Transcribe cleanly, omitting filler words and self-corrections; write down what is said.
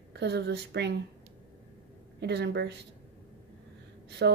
Because of the spring, it doesn't burst. So